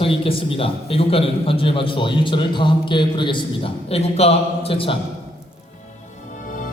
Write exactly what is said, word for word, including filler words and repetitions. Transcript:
있겠습니다. 애국가는 반주에 맞추어 일 절을 다 함께 부르겠습니다. 애국가 제창.